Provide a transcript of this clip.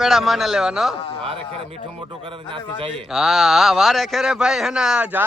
પેડા માને લેવાનો. વારે ખેરે મીઠું મોટું કરે ને ત્યાંથી જઈએ. હા, વારે ખેરે ભાઈ હેના.